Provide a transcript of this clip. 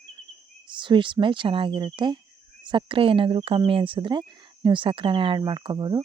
Sweet smell ಚೆನ್ನಾಗಿರುತ್ತೆ. ಸಕ್ಕರೆ ಏನಾದರೂ ಕಮ್ಮಿ ಅನಿಸಿದ್ರೆ ನೀವು ಸಕ್ಕರೆನ ಆ್ಯಡ್ ಮಾಡ್ಕೋಬೋದು.